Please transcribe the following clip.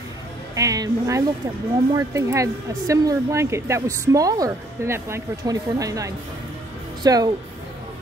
And when I looked at Walmart, they had a similar blanket that was smaller than that blanket for $24.99. So